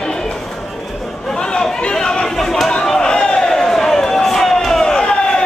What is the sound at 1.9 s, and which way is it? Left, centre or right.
Chatter, centre.